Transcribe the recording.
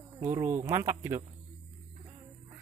Burung, mantap gitu.